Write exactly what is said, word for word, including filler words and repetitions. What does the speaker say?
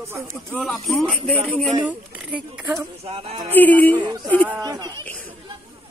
Bareng anu rekam.